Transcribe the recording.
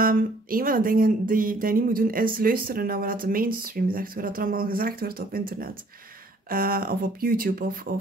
Een van de dingen die je niet moet doen, is luisteren naar wat de mainstream zegt, wat er allemaal gezegd wordt op internet. Of op YouTube, of